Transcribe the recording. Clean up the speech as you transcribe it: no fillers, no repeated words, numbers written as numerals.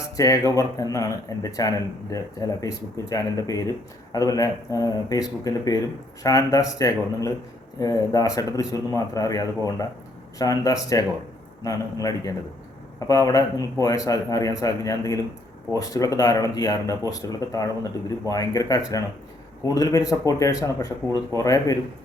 ചേകവർ എന്നാണ് എന്റെ ചാനലിന്റെ, അല്ല ഫേസ്ബുക്ക് ചാനലിന്റെ പേര്. അതുപോലെ ഫേസ്ബുക്കിന്റെ പേരും ഷാൻദാസ് ചേകവർ. നിങ്ങൾ ദാസേട്ടൻ തൃശ്ശൂരിൽ നിന്ന് മാത്രം അറിയാതെ പോകണ്ട, ഷാൻദാസ് ചേകവർ എന്നാണ് നിങ്ങൾ അടിക്കേണ്ടത്. അപ്പോൾ അവിടെ നിങ്ങൾക്ക് പോയാൽ അറിയാൻ സാധിക്കും. ഞാൻ എന്തെങ്കിലും പോസ്റ്റുകളൊക്കെ ധാരാളം ചെയ്യാറുണ്ട്. ആ പോസ്റ്റുകളൊക്കെ താഴെ വന്നിട്ട് ഇവർ ഭയങ്കര കരച്ചിലാണ്. കൂടുതൽ പേര് സപ്പോർട്ടേഴ്സാണ്, പക്ഷേ കൂടുതൽ കുറേ പേരും.